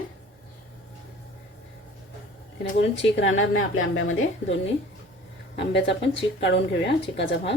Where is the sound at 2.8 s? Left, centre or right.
Left.